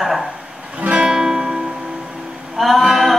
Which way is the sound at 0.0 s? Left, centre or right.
Centre.